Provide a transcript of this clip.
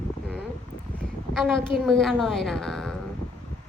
หืม อ่ะเรากินมื้ออร่อยนะ